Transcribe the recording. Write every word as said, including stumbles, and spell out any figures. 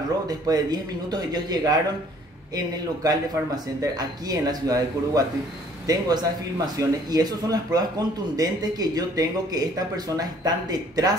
Después de diez minutos ellos llegaron en el local de Farmacenter aquí en la ciudad de Curuguaty. Tengo esas filmaciones y esas son las pruebas contundentes que yo tengo que estas personas están detrás.